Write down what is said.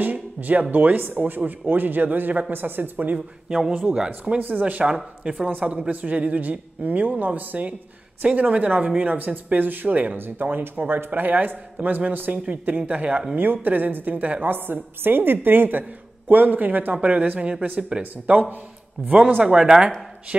Dia 2, hoje dia 2, ele vai começar a ser disponível em alguns lugares. Como é que vocês acharam? Ele foi lançado com preço sugerido de 199.900 pesos chilenos. Então a gente converte para reais, dá mais ou menos 130 reais, 1.330 reais. Nossa, 130! Quando que a gente vai ter um aparelho desse vendido por esse preço? Então, vamos aguardar.